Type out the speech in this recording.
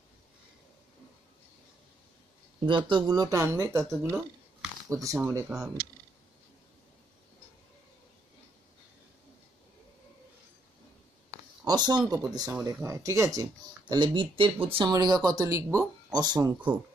যতগুলো টানবে ততগুলো প্রতিসম রেখা হবে। অসংখ্য প্রতিসম রেখা হয়, ঠিক আছে? তাহলে বৃত্তের প্রতিসম রেখা কত লিখবো? অসংখ্য।